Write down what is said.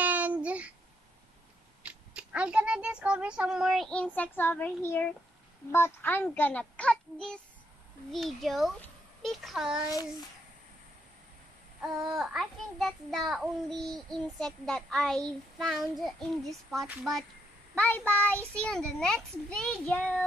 And I'm gonna discover some more insects over here, but I'm gonna cut this video because I think that's the only insect that I found in this spot. But bye bye, see you in the next video.